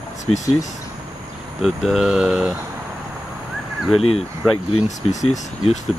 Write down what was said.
Species, the really bright green species used to